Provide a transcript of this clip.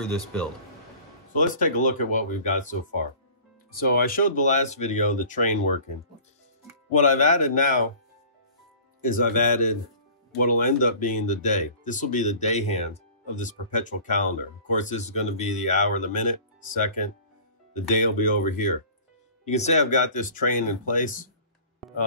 This build. So let's take a look at what we've got so far. So I showed the last video the train working. What I've added now is I've added what'll end up being the day. This will be the day hand of this perpetual calendar. Of course, this is going to be the hour, the minute, second. The day will be over here. You can see I've got this train in place.